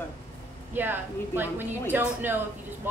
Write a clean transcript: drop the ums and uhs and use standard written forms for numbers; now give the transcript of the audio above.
Yeah, like when you don't know if you just